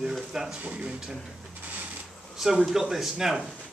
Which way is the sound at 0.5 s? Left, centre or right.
Right.